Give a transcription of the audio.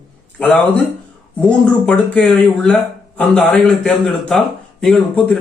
அதாவது 3 படுக்கை அறை உள்ள அந்த அறைகளை தேர்ந்தெடுத்தால் நீங்கள் 32.